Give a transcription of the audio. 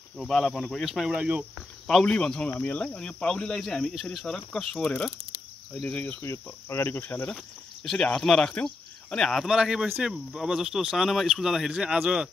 यो बालापनको। यसमा एउटा यो पाउली भन्छौँ हामी यसलाई। अनि यो पाउलीलाई चाहिँ हामी यसरी सरक्क सोरेर अहिले चाहिँ यसको यो अगाडिको फ्यालेर यसरी हातमा राख्थ्यौँ। अनि हातमा राखेपछि चाहिँ अब जस्तो सानोमा स्कुल जाँदाखेरि चाहिँ आज।